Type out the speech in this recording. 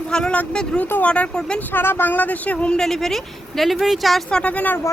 ভালো লাগবে দ্রুত অর্ডার করবেন। সারা বাংলাদেশে home delivery, delivery charge পাঠাবেন আর।